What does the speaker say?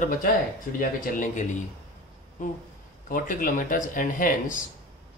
बचा है चिड़िया के चलने के लिए, 40 kilometers, and hence.